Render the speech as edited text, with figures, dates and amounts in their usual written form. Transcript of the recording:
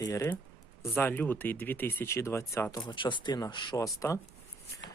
За лютий 2020, частина 6.